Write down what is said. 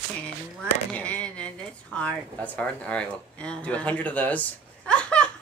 Hand, one hand, and that's hard. That's hard? All right, well, do 100 of those.